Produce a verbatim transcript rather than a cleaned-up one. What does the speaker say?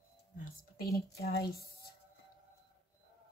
Nah, seperti ini guys.